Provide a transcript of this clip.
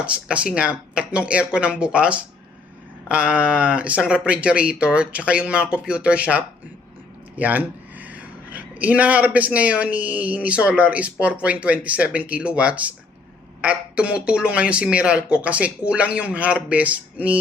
Kasi nga, tatlong aircon ang bukas, isang refrigerator, tsaka yung mga computer shop. Yan. Hinaharvest ngayon ni solar is 4.27 kilowatts at tumutulong ngayon si Meralco kasi kulang yung harvest ni